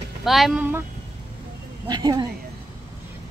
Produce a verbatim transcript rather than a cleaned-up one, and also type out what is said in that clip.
Bye mamma, bye bye.